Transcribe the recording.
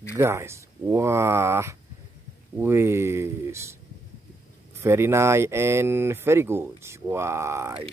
Guys. Wah, wis. Very nice and very good. Wah.